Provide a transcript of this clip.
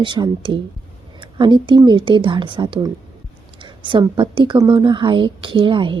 शांती आणि ती मिळते धाडसातून. संपत्ती कमवणं हा एक खेळ आहे.